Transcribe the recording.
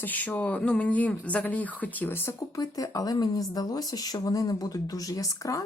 Що, ну, мені взагалі їх хотілося купити, але мені здалося, що вони не будуть дуже яскраві.